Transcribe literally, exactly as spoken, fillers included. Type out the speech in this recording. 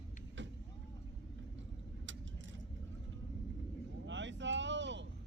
Nice 아웃.